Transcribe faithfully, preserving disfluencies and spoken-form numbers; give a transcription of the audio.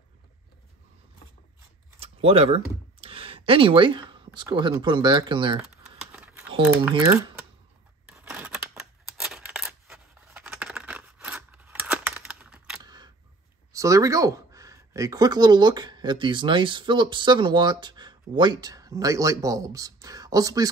Whatever. Anyway, let's go ahead and put them back in their home here. So there we go. A quick little look at these nice Philips seven watt white nightlight bulbs. Also, please